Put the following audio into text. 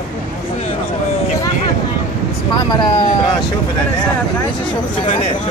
حمراء. شوف. يجي شوف. شوف هنا.